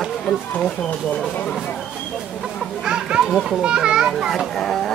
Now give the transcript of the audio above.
Dhan $10,000 ku. Marka $10,000 waa lacag.